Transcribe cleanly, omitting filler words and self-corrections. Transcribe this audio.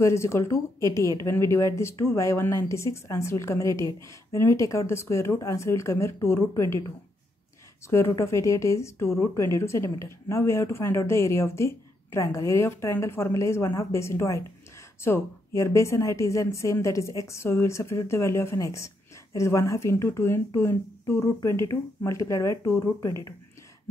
Square is equal to 88. When we divide this 2 by 196, answer will come here 88. When we take out the square root, answer will come here 2 root 22. Square root of 88 is 2 root 22 centimeter. Now we have to find out the area of the triangle. Area of triangle formula is 1/2 base into height. So here base and height is the same, that is x. So we will substitute the value of an x. That is 1/2 into 2 into 2 into 2 root 22 multiplied by 2 root 22.